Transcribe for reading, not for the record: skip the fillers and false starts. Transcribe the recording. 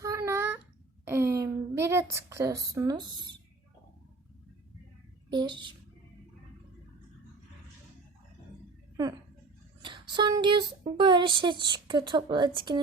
Sonra bire tıklıyorsunuz. Bir. Hı. Sonra diyoruz böyle şey çıkıyor. Toplu etkinlik.